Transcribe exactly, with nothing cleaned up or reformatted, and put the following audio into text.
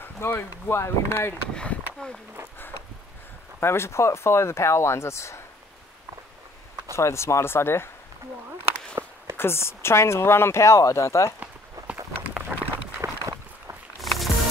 No way, we made it. No, we didn't. Maybe we should follow the power lines. That's probably the smartest idea. Why? Because trains run on power, don't they?